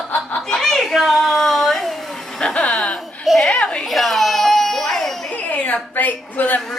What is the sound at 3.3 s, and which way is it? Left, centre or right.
Children playing, centre.